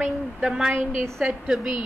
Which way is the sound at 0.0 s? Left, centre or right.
Centre.